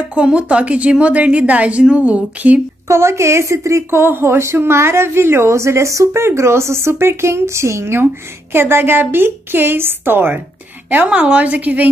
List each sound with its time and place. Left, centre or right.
0.1 s a woman's voice: right
2.9 s a woman's voice: right
4.0 s a woman's voice: right
6.2 s a woman's voice: right
11.1 s a woman's voice: right